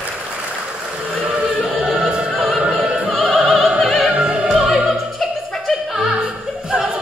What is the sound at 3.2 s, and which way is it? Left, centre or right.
Opera, right.